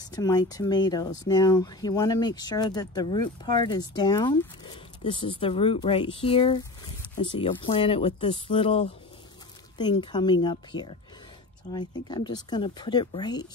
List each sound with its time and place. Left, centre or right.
0.0 s speech: centre